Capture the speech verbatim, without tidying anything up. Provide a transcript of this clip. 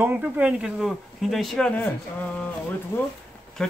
정뿅뿅님께서도 굉장히 시간을 어, 오래 두고.